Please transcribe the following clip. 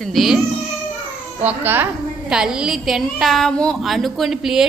ఒక తల్లి తింటాము అనుకుని ప్లేట్.